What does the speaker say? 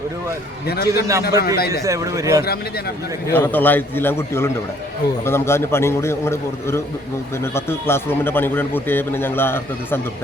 ഒരു number teachers എവിടെ വരികയാണ്? കാരണം 900 ജില്ലാ കുട്ടികളുണ്ട് ഇവിടെ. അപ്പോൾ നമുക്ക് അതിന്റെ പണിയും കൂടി അങ്ങോട്ട് ഒരു പിന്നെ 10 ക്ലാസ് റൂമിന്റെ പണിയും കൂടിയാണ് പൂർത്തിയായ പിന്നെ ഞങ്ങൾ ആ അർത്ഥത്തിൽ സംതൃപ്തി.